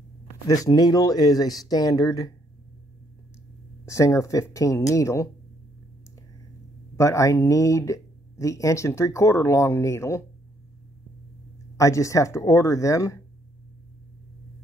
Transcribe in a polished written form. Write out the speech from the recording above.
This needle is a standard Singer 15 needle, but I need the 1 3/4 inch long needle. I just have to order them.